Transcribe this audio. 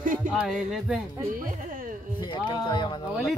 Ah, él es ve. Sí, aquel todavía mandando.